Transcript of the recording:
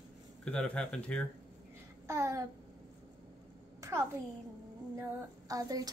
Could that have happened here? Probably no other.